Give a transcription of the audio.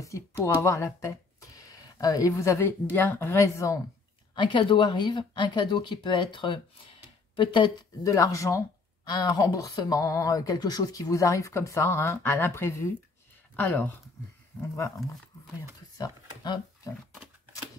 Aussi pour avoir la paix. Et vous avez bien raison. Un cadeau arrive, un cadeau qui peut être peut-être de l'argent, un remboursement, quelque chose qui vous arrive comme ça, hein, à l'imprévu. Alors, on va couvrir tout ça. Hop.